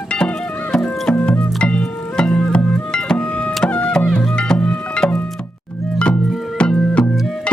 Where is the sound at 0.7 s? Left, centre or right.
Left.